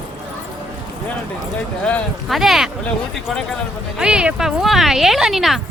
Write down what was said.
ಅದೇ. ಒಳ್ಳೆ ಊಟಿ ಕೊಡೈಕೆನಾಲ್ ಬಂದಂಗೆ. ಅಯ್ಯಪ್ಪ, ಹ್ಞೂ, ಹೇಳು ನೀನ.